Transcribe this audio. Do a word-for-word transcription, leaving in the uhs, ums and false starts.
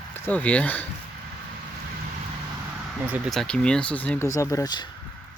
Kto wie? Może by takie mięso z niego zabrać.